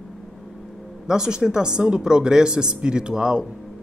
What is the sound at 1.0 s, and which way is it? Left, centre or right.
Speech, centre.